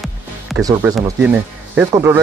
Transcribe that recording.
Qué sorpresa nos tiene. Es controlar.